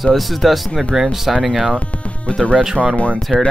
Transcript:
So this is Dustin the Grinch signing out with the Retron 1 teardown.